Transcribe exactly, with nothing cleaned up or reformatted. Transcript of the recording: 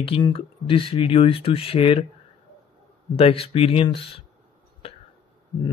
Making this video is to share the experience.